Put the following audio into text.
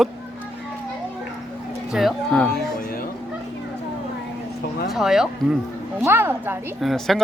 저요? 어. 뭐예요? 성함? 저요? 5만 원짜리? 예, 생각.